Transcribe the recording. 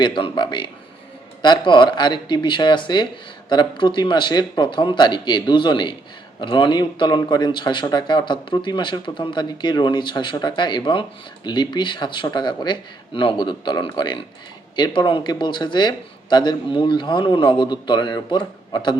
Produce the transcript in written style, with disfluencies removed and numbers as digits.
বেতন পাবে। তারপর আরেকটি বিষয় আছে, তারা প্রতি মাসের প্রথম তারিখে দুজনেই রনি উত্তোলন করেন 600 টাকা, অর্থাৎ প্রতি মাসের প্রথম তারিখে রনি 600 টাকা এবং লিপি 700 টাকা করে নগদ উত্তোলন করেন। এরপর অঙ্কে বলছে যে তাদের মূলধন ও নগদ উত্তোলনের উপর, অর্থাৎ